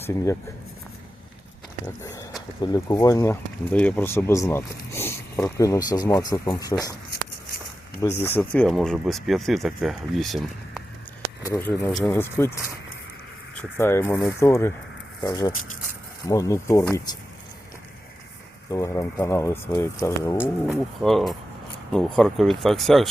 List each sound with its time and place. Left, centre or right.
2.6 s speech: centre
8.0 s speech: centre
11.4 s speech: centre
13.6 s speech: centre
18.7 s speech: centre
20.7 s speech: centre